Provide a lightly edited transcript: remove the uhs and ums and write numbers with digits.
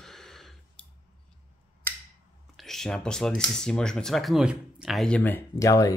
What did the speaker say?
Ešte naposledy si s tým môžeme cvaknúť a ideme ďalej.